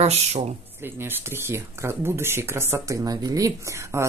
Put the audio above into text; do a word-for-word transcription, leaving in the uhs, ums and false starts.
Хорошо. Последние штрихи будущей красоты навели.